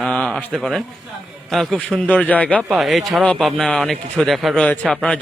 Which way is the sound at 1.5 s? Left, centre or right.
Centre.